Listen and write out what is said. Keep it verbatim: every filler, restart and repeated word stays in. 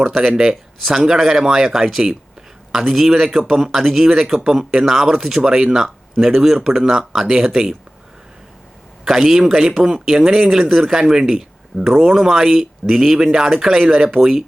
പ്രവർത്തകന്റെ സങ്കടകരമായ കാഴ്ചയും അതിജീവിതയ്ക്കൊപ്പം അതിജീവിതയ്ക്കൊപ്പം എന്നാവർത്തിച്ചു പറയുന്ന നെടുവീർപ്പിടുന്ന അദ്ദേഹത്തെയും കലിയും കലിപ്പും എങ്ങനെയെങ്കിലും തീർക്കാൻ വേണ്ടി ഡ്രോണുമായി ദിലീപിന്റെ അടുക്കളയിൽ വരെ പോയി.